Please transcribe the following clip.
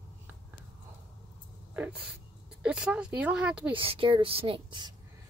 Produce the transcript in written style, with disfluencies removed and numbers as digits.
It's not, you don't have to be scared of snakes.